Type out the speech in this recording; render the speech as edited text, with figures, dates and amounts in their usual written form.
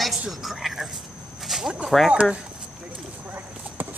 Next to the cracker. What the Cracker? Fuck?